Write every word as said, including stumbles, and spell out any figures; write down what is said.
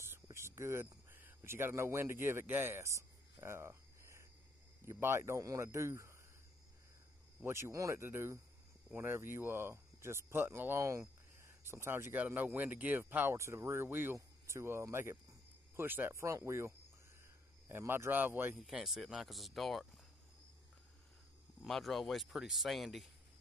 Which is good, but you gotta know when to give it gas. Uh, your bike don't wanna do what you want it to do whenever you uh just putting along. Sometimes you gotta know when to give power to the rear wheel to uh, make it push that front wheel. And my driveway, you can't see it now 'cause it's dark. My driveway's pretty sandy.